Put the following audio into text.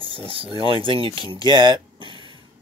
This is the only thing you can get.